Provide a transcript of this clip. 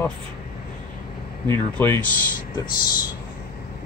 Off. Need to replace this.